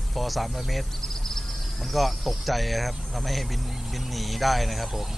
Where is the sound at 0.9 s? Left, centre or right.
Centre.